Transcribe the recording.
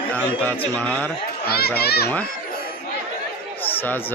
Ian Taj Mahal Agrao donga. Shah.